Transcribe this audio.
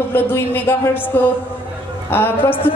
2 मेगाहर्ट्जको प्रस्तुत।